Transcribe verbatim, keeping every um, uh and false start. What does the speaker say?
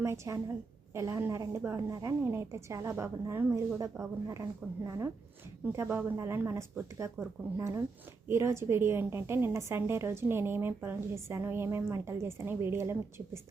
My channel. ఎలా ఉన్నారండి? బాగున్నారా? నేనైతే చాలా బాగున్నాను. మీరు కూడా బాగున్నారు అనుకుంటున్నాను. ఇంకా బాగుండాలని మనస్ఫూర్తిగా కోరుకుంటున్నాను. ఈరోజు వీడియో ఏంటంటే, నిన్న సండే రోజు నేను ఏమేమి పనులు చేశాను, ఏమేమి వంటలు చేశాను ఈ వీడియోలో మీకు చూపిస్తాను.